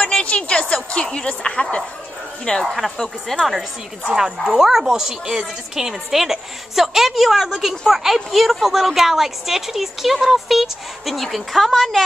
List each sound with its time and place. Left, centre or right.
0.0 s music: left
0.4 s speech: centre
2.6 s a woman's voice: centre
4.1 s a woman's voice: centre